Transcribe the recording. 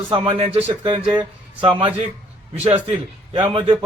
सामान्यांचे, शेतकऱ्यांचे सामाजिक विषय असतील, यामध्ये.